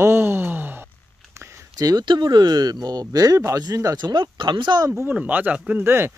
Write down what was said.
제 유튜브를 뭐 매일 봐주신다, 정말 감사한 부분은 맞아. 근데